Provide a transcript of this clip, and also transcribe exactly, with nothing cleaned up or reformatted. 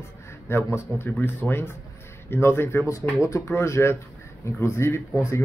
né, algumas contribuições, e nós entramos com outro projeto, inclusive conseguimos.